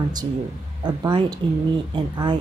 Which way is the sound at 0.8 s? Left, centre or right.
Centre.